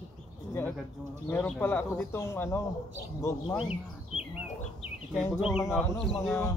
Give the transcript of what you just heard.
Meron pala ako ditong ano, gold mine. Kaya dyan mga ano, mga.